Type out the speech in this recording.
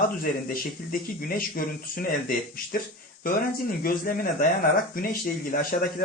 Üzerinde şekildeki güneş görüntüsünü elde etmiştir. Öğrencinin gözlemine dayanarak güneşle ilgili aşağıdakiler